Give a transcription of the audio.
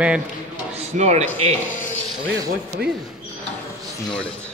Man, snort it. Come here, boy. Come here. Snort it.